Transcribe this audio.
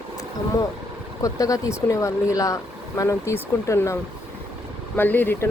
అమ్మో, కొత్తగా తీసుకునే వాళ్ళు ఇలా మనం తీసుకుంటున్నాం, మళ్ళీ రిటర్న్.